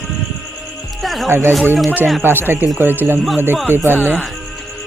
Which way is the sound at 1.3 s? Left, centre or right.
Right.